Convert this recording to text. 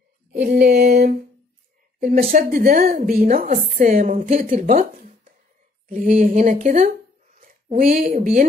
المشد ده بينقص منطقة البطن اللي هي هنا كده.